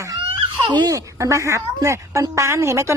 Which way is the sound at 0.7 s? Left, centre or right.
Right.